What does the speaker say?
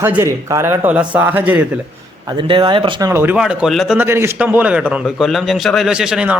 കാലഘട്ടമല്ല സാഹചര്യത്തിൽ അതിന്റേതായ പ്രശ്നങ്ങൾ ഒരുപാട്. കൊല്ലത്തുനിന്നൊക്കെ എനിക്ക് ഇഷ്ടം പോലെ കേട്ടിട്ടുണ്ട്. കൊല്ലം ജംഗ്ഷൻ റെയിൽവേ സ്റ്റേഷനിൽ നിന്നാണ്.